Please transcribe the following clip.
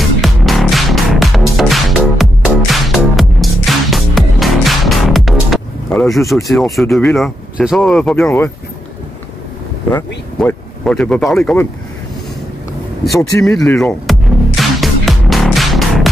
Ah là, juste le silencieux 2000, hein. C'est ça, Fabien, ouais. Hein? Oui. Ouais, ouais, tu peux parler quand même. Ils sont timides, les gens.